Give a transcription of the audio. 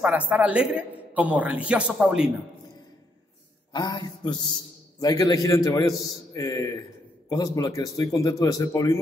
Para estar alegre como religioso paulino? Ay, pues hay que elegir entre varias cosas por las que estoy contento de ser paulino.